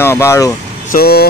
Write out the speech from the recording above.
বাৰু। চ'।